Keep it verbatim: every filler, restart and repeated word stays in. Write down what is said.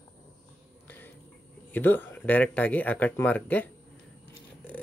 ಇದು ಡೈರೆಕ್ಟಾಗಿ ಆ ಕಟ್ ಮಾರ್ಕ್ಗೆ.